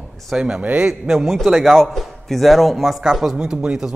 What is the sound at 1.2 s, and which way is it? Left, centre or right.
Speech, centre.